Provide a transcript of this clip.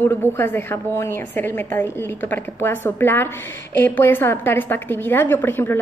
Burbujas de jabón y hacer el metalito para que pueda soplar. Puedes adaptar esta actividad. Yo, por ejemplo,